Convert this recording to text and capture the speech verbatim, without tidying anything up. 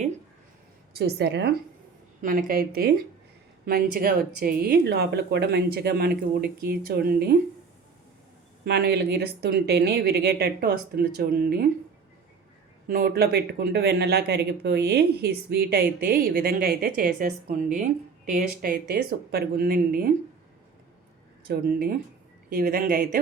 చూసారా, మనకైతే మంచిగా వచ్చాయి. లోపల కూడా మంచిగా మనకి ఉడికి చూడండి, మనం ఇలా గిరుస్తుంటేనే విరిగేటట్టు వస్తుంది చూడండి. నోట్లో పెట్టుకుంటూ వెన్నలా కరిగిపోయి ఈ స్వీట్ అయితే ఈ విధంగా అయితే చేసేసుకోండి. టేస్ట్ అయితే సూపర్గా ఉందండి. చూడండి, ఈ విధంగా అయితే.